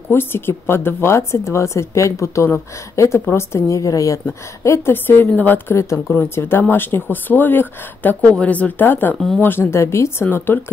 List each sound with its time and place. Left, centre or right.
0.1 s a woman's voice: left
4.9 s speech: left
5.7 s speech: left